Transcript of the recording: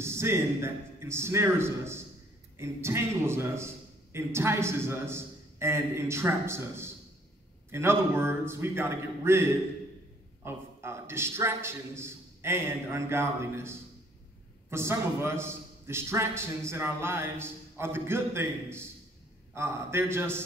Sin that ensnares us, entangles us, entices us, and entraps us. In other words, we've got to get rid of distractions and ungodliness. For some of us, distractions in our lives are the good things. They're just